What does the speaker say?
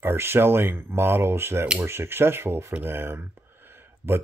are selling models that were successful for them, but